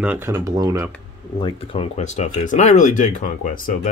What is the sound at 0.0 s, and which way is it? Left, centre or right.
Speech, centre.